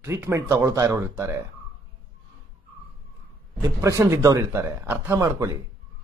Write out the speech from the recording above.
Treatment ತಗೊಳ್ತಾ ಇರೋರು ಇರ್ತಾರೆ, ಡಿಪ್ರೆಷನ್ ಇದ್ದವ್ರು ಇರ್ತಾರೆ. ಅರ್ಥ ಮಾಡ್ಕೊಳ್ಳಿ.